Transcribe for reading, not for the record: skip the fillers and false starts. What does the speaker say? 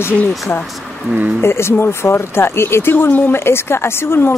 És única, és molt forta. I he tingut moment, és que ha sigut molt.